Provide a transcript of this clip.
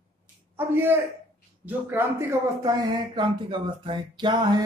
अब ये जो क्रांतिक अवस्थाएं हैं, क्रांतिक अवस्थाएं क्या हैं?